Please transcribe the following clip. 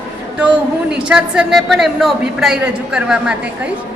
તો હું નિષાદ સરને પણ એમનો અભિપ્રાય રજૂ કરવા માટે કહીશ.